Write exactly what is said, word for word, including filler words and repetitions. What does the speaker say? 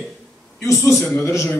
I u susjednoj državi.